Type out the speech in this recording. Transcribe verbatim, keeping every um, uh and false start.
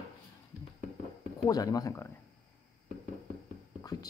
こうじゃありませんからね。口。